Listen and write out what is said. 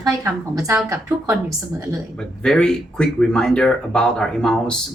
ถ้อยคำของพระเจ้ากับทุกคนอยู่เสมอเลย But very quick reminder about our Emmaus.